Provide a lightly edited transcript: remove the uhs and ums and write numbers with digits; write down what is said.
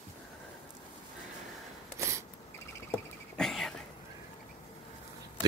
Ayan.